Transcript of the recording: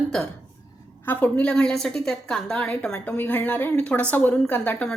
नंतर हा फोडणीला घालण्यासाठी त्यात कांदा आणि टोमॅटो मी घालणार आहे आणि थोडासा वरून कांदा टोमॅटो.